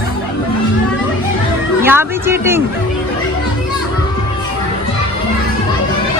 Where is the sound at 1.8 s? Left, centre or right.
Centre.